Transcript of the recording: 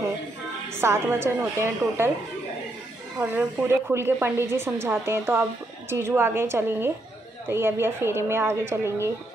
हैं। 7 वचन होते हैं टोटल, और पूरे खुल के पंडित जी समझाते हैं। तो अब जीजू आगे चलेंगे, तो ये अभी फेरे में आगे चलेंगे।